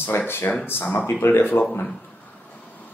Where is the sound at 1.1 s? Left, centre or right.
Left.